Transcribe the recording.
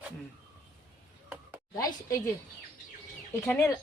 Guys, এই যে এখানে।